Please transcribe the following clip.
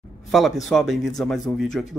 Fala pessoal, bem-vindos a mais um vídeo aqui do